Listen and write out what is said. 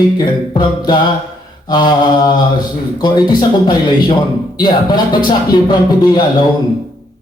Taken from the, it is a compilation. Yeah, but Not exactly from PDEA alone.